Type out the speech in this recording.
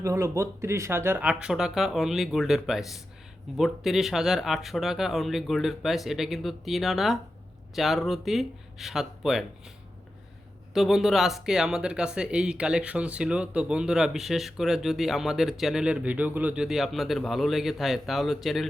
হলো 32,800 টাকা অনলি গোল্ডের প্রাইস। 32,800 টাকা অনলি গোল্ডের প্রাইস। এটা কিন্তু 3 আনা 4 রতি 7 পয়েন্ট। তো বন্ধুরা, আজকে আমাদের কাছে এই কালেকশন ছিল। তো বন্ধুরা, বিশেষ করে যদি আমাদের চ্যানেলের ভিডিওগুলো যদি আপনাদের ভালো লেগে থাকে, তাহলে চ্যানেল।